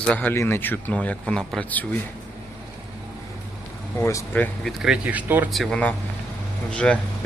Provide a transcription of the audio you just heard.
Взагалі не чутно, як вона працює. Ось при відкритій шторці вона вже.